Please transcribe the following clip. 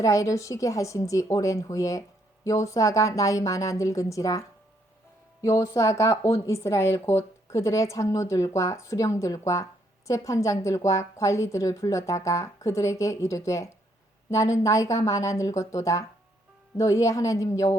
이스라엘을 쉬게 하신 지 오랜 후에 여호수아가 나이 많아 늙은지라. 여호수아가 온 이스라엘 곧 그들의 장로들과 수령들과 재판장들과 관리들을 불러다가 그들에게 이르되 나는 나이가 많아 늙었도다. 너희의 하나님.